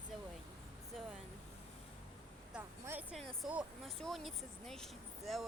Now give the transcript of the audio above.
Зелені. Зелений. Так, моя ціль на сьогодні — це знищити зелений.